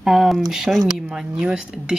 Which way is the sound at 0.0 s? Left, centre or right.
Centre.